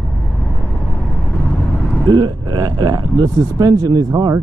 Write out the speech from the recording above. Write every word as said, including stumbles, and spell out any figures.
The suspension is hard.